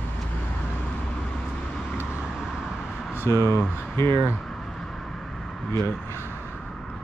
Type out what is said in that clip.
So here you got